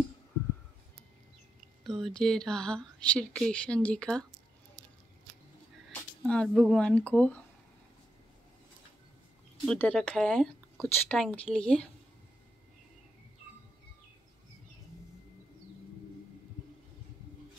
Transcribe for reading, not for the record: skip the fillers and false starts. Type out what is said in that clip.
तो ये रहा श्री कृष्ण जी का और भगवान को उधर रखा है कुछ टाइम के लिए।